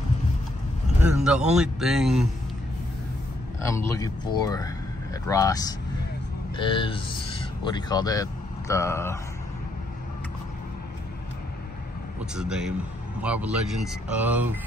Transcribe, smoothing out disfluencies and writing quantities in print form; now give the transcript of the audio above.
And the only thing I'm looking for at Ross is, what do you call that? What's his name? Marvel Legends of